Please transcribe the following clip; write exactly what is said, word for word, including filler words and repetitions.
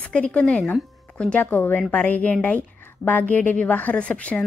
നമസ്കരിക്കുന്നുവെന്നും കുഞ്ചാക്കോ ബോബൻ പറയുകയുണ്ടായി. ഭാഗ്യയുടെ വിവാഹ റിസപ്ഷന്.